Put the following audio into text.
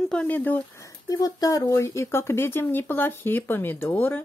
Помидор. И вот второй. И, как видим, неплохие помидоры.